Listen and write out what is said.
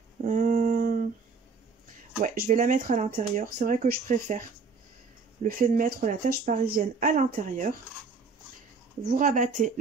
Ouais, je vais la mettre à l'intérieur. C'est vrai que je préfère le fait de mettre la tache parisienne à l'intérieur. Vous rabattez.